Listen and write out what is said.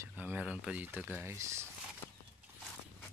Tsaka meron pa dito guys.